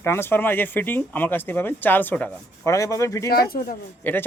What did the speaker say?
Transformer যে fitting আমার কাছ থেকে পাবেন 400 টাকা। ক টাকায় পাবেন ফিটিংটা? 400 টাকা। এটা।